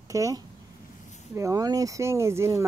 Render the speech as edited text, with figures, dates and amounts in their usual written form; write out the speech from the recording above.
Okay, the only thing is in my